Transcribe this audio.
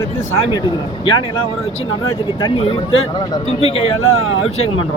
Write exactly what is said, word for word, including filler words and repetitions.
சாமி எடுக்கிறோம். யானையெல்லாம் வர வச்சு நடராஜருக்கு தண்ணி இழுத்து தும்பிக்கையால் அபிஷேகம் பண்ணுறோம்.